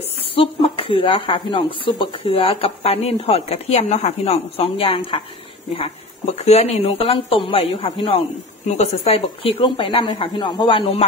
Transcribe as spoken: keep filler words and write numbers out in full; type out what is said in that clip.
ซุปมะเขือค่ะพี่น้องซุปมะเขือกับปลานิ่นทอดกระเทียมเนาะค่ะพี่น้องสองอย่างค่ะนี่ค่ะมะเขือนี่หนูกำลังต้มไว้อยู่ค่ะพี่น้องหนูก็จะใส่บักพริกลงไปน้ำเลยค่ะพี่น้องเพราะว่าหนูมัก